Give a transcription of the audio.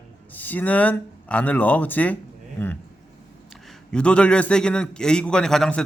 C는 안 흘러, 그치? 네. 유도전류의 세기는 A 구간이 가장 세다.